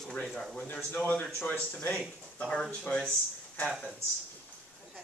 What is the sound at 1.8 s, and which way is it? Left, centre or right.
Speech, centre.